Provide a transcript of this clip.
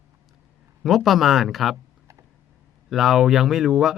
งบประมาณครับ เรายังไม่รู้ว่า